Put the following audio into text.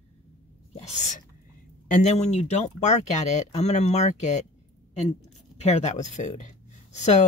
Yes. And then when you don't bark at it, I'm going to mark it and pair that with food. So.